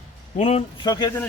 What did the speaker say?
Bunun soketini